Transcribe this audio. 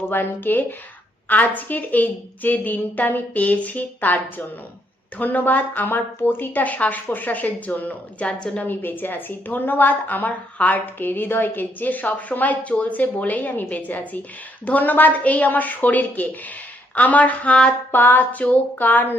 ভগবানকে আজকের এই যে দিনটা আমি পেয়েছি তার জন্য। ধন্যবাদ আমার প্রতিটা শ্বাস প্রশ্বাসের জন্য, যার জন্য আমি বেঁচে আছি। ধন্যবাদ আমার হার্টকে, হৃদয়কে, যে সব সময় চলছে বলেই আমি বেঁচে আছি। ধন্যবাদ এই আমার শরীরকে, আমার হাত, পা, চোখ, কান।